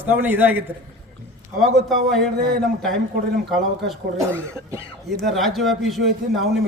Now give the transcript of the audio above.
ಪ್ರಸ್ತಾವನೆ ಇದಾಗಿತ್ತು ರೀ. ಅವಾಗ ತಾವು ಹೇಳ್ರಿ, ನಮ್ಗೆ ಟೈಮ್ ಕೊಡ್ರಿ, ನಮ್ಗೆ ಕಾಲಾವಕಾಶ ಕೊಡ್ರಿ ಅಂದ್ರಿ. ಇದು ರಾಜ್ಯವ್ಯಾಪಿ ಇಶ್ಯೂ ಐತಿ, ನಾವು ನಿಮ್ಗೆ.